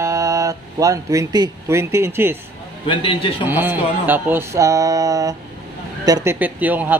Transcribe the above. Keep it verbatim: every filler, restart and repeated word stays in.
one, twenty, twenty inches. twenty inches yung kasko, ano? Tapos, ah, thirty feet yung haba.